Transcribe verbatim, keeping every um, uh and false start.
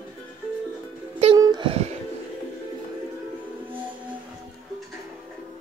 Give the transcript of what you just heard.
Ding.